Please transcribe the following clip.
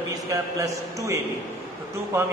B square plus 2ab। तो 2 को हम।